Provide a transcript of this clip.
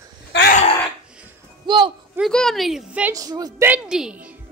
Well, we're going on an adventure with Bendy.